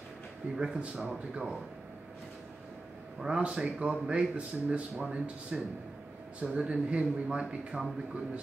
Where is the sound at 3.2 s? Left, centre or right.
Centre.